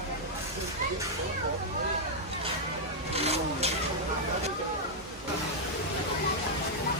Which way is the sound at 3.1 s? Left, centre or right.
Right.